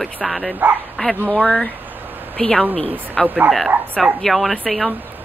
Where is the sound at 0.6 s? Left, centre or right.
Right.